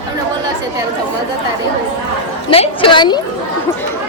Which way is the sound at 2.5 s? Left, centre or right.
Centre.